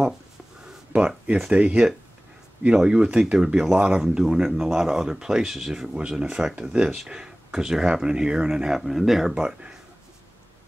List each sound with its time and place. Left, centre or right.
0.9 s speech: right
2.7 s speech: centre
3.5 s speech: centre
5.9 s speech: centre